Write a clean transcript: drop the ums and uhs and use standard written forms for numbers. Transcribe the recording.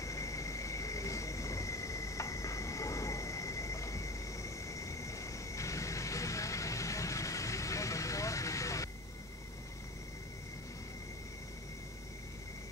(no speech)